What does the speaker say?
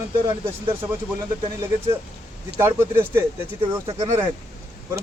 नंतर आणि तहसीलदार साहेबांशी बोलल्यानंतर त्यांनी लगेच जी ताडपत्री असते त्याची ते व्यवस्था करणार आहेत.